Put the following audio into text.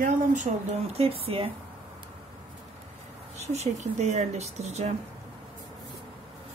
Yağlamış olduğum tepsiye şu şekilde yerleştireceğim.